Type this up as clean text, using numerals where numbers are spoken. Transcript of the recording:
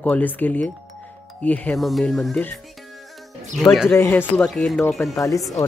College के लिए। ये है ममेल मंदिर। बज रहे हैं सुबह के 9:45 और।